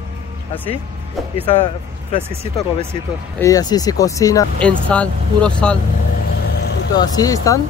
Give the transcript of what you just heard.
Así. Y está fresquecito, suavecito. Y así se cocina en sal, puro sal. Entonces, así están.